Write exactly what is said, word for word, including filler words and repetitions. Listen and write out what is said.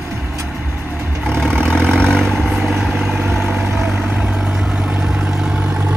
(no speech)